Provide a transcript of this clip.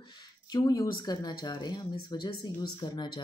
क्यों यूज़ करना चाह रहे हैं? हम इस वजह से यूज़ करना चाह